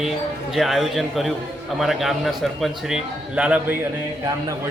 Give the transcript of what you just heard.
જે આયોજન કર્યું, અમારા ગામના સરપંચ શ્રી લાલાભાઈ અને ગામના.